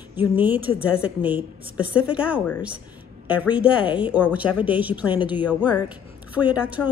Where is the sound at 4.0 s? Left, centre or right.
Centre.